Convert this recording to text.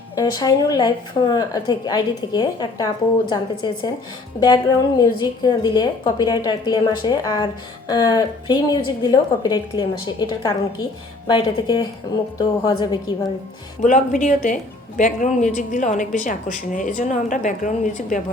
Shainur life থেকে ID থেকে একটা আপু জানতে চেয়েছেন, ব্যাকগ্রাউন্ড মিউজিক দিলে কপিরাইট ক্লেম আসে আর ফ্রি মিউজিক দিলেও কপিরাইট ক্লেম আসে, এটার কারণ কি বা এটা থেকে মুক্ত হওয়া যাবে কীভাবে? ব্লগ ভিডিওতে ব্যাকগ্রাউন্ড মিউজিক দিলে অনেক বেশি আকর্ষণীয়, এজন্য আমরা ব্যাকগ্রাউন্ড মিউজিক ব্যবহার।